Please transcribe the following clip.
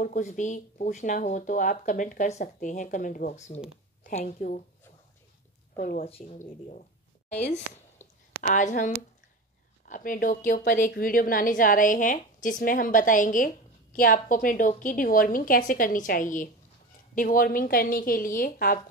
और कुछ भी पूछना हो तो आप कमेंट कर सकते हैं कमेंट बॉक्स में। Thank you for watching video. Guys, आज हम अपने डॉग के ऊपर एक वीडियो बनाने जा रहे हैं जिसमें हम बताएंगे कि आपको अपने डॉग की डिवॉर्मिंग कैसे करनी चाहिए। डिवॉर्मिंग करने के लिए आपको